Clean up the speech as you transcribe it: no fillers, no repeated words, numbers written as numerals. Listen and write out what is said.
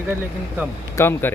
लेकिन कम। कम करे।